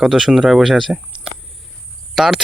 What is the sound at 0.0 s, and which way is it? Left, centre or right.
Speech, centre.